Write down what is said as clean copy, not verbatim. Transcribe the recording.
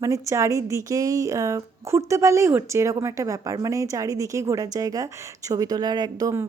মানে চারিদিকেই ঘুরতে পারলেই হচ্ছে এরকম একটা ব্যাপার। মানে চারিদিকেই ঘোরার জায়গা, ছবি তোলার একদম।